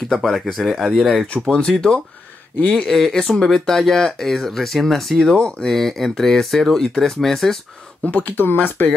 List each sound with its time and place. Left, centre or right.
0.1 s speech: centre
5.3 s speech: centre
5.7 s speech: centre
8.0 s speech: left